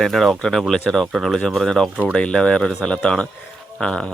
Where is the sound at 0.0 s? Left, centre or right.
Centre.